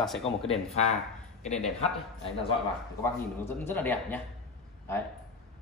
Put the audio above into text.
Ta sẽ có một cái đèn pha, cái đèn đèn hắt ấy. Đấy, là dọi vào thì các bác nhìn nó rất rất là đẹp nhá. Đấy.